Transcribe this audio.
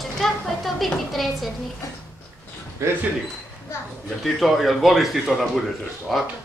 Kako je to biti predsjednik? Predsjednik? Da. Jel voliš ti to da budeš nešto, a?